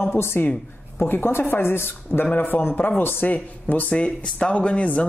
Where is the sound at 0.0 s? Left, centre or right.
Left.